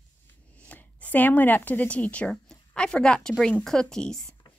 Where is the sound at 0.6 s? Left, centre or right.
Left.